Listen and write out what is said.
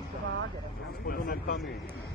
Pod onom kamenjem.